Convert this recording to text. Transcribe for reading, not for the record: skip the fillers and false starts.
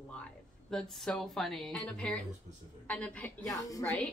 Alive. That's so funny. And apparently, specific. Yeah, right?